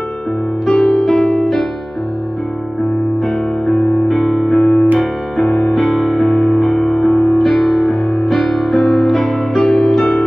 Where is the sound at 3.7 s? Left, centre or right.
Left.